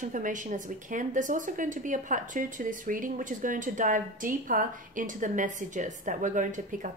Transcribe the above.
Information as we can. There's also going to be a part 2 to this reading, which is going to dive deeper into the messages that we're going to pick up.